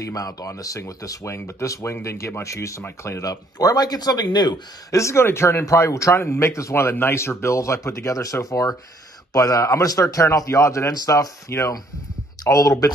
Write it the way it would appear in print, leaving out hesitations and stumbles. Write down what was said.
Z-mount on this thing with this wing, but this wing didn't get much use. I might clean it up, or I might get something new. This is going to turn in probably, we're trying to make this one of the nicer builds I put together so far. But I'm going to start tearing off the odds and end stuff, you know, all the little bits.